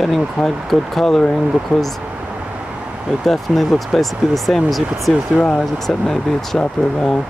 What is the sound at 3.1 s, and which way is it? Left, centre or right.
Speech, centre.